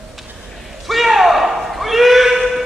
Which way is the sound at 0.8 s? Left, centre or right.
Centre.